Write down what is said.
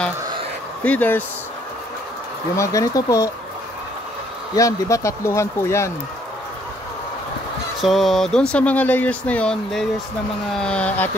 Feeders, yung mga ganito po, yan, di ba tatluhan po yan. So, doon sa mga layers na yon, layers ng mga ating